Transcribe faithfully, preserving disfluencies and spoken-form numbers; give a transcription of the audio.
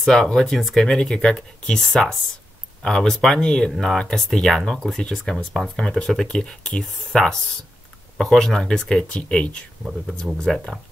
В Латинской Америке как quizás. А в Испании на castellano, классическом испанском, это все-таки quizás. Похоже на английское T H, вот этот звук Z.